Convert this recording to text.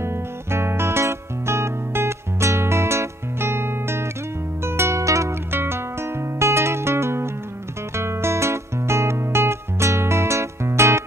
(no speech)